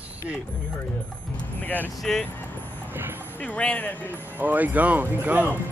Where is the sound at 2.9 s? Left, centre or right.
Right.